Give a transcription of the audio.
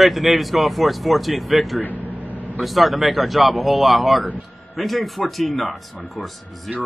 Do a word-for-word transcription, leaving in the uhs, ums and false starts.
The Navy's going for its fourteenth victory, but it's starting to make our job a whole lot harder. Maintain fourteen knots on course zero.